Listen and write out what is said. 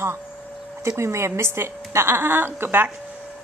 Huh. I think we may have missed it. Go back.